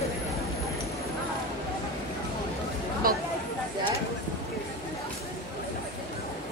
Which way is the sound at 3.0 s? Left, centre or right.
Right.